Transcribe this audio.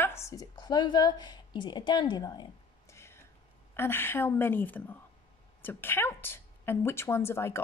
Is it clover? Is it a dandelion? And how many of them are. So count, and which ones have I got?